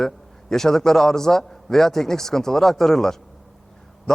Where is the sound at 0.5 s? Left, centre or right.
Centre.